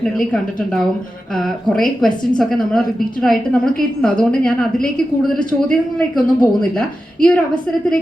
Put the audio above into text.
Definitely കണ്ടിട്ടുണ്ടാവും. കുറേ questions ഒക്കെ നമ്മൾ റിപ്പീറ്റഡ് ആയിട്ട് നമ്മൾ കേട്ടിട്ടുണ്ടാവും. അതുകൊണ്ട് ഞാൻ അതിലേക്ക് കൂടുതൽ ചോദ്യങ്ങളിലേക്കൊന്നും പോകുന്നില്ല. ഈ ഒരു അവസരത്തിലേക്ക്.